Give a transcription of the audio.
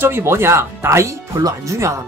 점이 뭐냐? 나이 별로 안 중요하다.